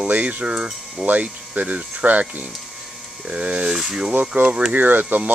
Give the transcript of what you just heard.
Laser light that is tracking. As you look over here at the